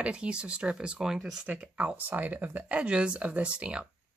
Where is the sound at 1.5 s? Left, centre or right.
Right.